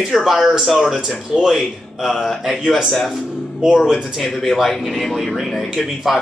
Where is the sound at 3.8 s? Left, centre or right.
Centre.